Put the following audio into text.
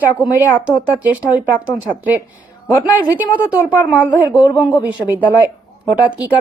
চাকু মেরে আত্মহত্যার চেষ্টা ওই প্রাক্তন ছাত্রের। ঘটনায় রীতিমতো তোলপাড় মালদহের গৌড়বঙ্গ বিশ্ববিদ্যালয়। হঠাৎ কি কারণে?